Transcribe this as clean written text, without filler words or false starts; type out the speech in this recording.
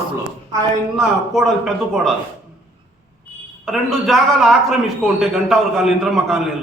ఆయన కోడలు, పెద్ద కోడలు రెండు జాగాలు ఆక్రమించుకుంటే గంటావర్ కాలనీ, ఇందిరమ్మ కాలనీలో.